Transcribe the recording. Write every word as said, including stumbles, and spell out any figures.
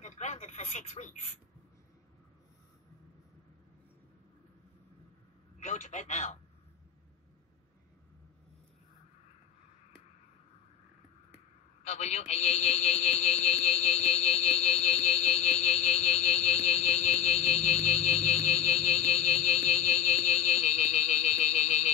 Got grounded for six weeks. Go to bed now. W A A A A A A A A A A A A A A A A A A A A A A A A A A A A A A A A A A.